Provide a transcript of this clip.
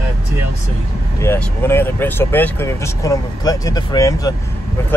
TLC. Yes, we're going to get the bricks. So basically we've just come and we've collected the frames. We've